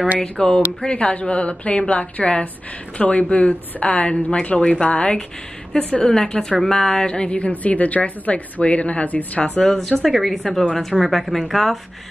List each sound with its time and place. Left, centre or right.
0.2 s speech: centre
0.9 s a woman's voice: left
6.0 s speech: centre
7.1 s a woman's voice: left
7.3 s a woman's voice: left
9.8 s speech: centre